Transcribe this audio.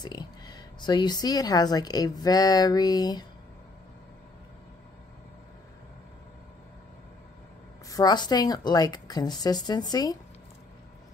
So you see it has like a very frosting-like consistency.